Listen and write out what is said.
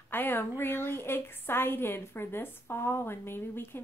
I am really excited for this fall when maybe we can